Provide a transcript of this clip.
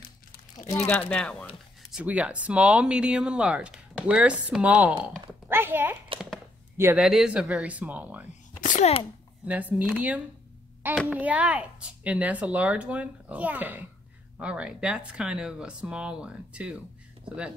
And you got that one. So we got small, medium, and large. Where's small? Right here. Yeah, that is a very small one. This one. And that's medium? And large. And that's a large one? Yeah. Okay. All right. That's kind of a small one, too. So that.